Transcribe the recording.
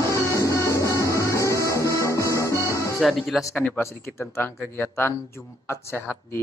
Bisa dijelaskan nih Pak sedikit tentang kegiatan Jumat Sehat di